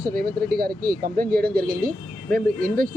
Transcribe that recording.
రేవంత్ రెడ్డి గారికి కంప్లైంట్ చేయడం జరిగింది. మేము.